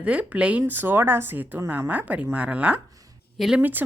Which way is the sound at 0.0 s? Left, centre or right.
Centre.